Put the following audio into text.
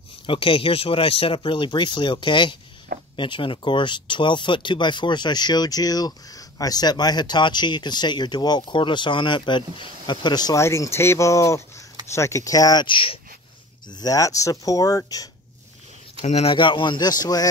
Okay, here's what I set up really briefly, okay? Benchmade, of course. 12-foot 2x4s I showed you. I set my Hitachi. You can set your DeWalt cordless on it, but I put a sliding table so I could catch that support. And then I got one this way.